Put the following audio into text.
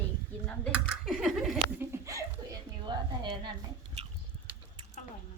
กินน้ำเด็ก เอ็ดนี่ว่าแต่นั่นเลย อร่อยนะ